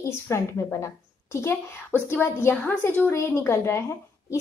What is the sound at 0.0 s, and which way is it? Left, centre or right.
A woman's voice, left.